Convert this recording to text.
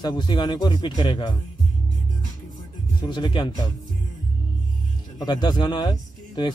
सब उसी गाने को रिपीट करेगा शुरू से लेकर अंत तक। अगर 10 गाना है तो एक।